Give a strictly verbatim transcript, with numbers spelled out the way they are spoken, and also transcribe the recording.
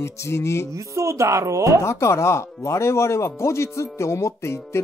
うちに。嘘だろ。だから、我々は後日って思って言ってる。